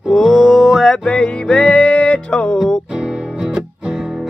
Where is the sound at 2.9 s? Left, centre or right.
Centre.